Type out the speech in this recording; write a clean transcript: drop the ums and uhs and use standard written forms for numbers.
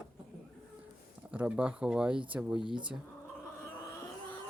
Раба ховається, боїться.